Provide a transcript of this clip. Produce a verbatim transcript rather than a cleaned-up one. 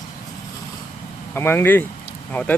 Ông ăn đi. Hồi tới.